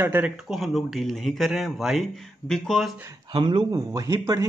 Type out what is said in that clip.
Charter act को हम लोग डील नहीं कर रहे हैं। वाई? Because हम लोग वही पढ़ेंगे।